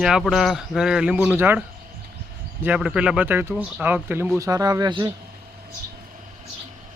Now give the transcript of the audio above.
અહીંયા આપણા ઘરે લીંબુનું ઝાડ જે આપણે પહેલાં બતાવ્યું હતું, આ વખતે લીંબુ સારા આવ્યા છે.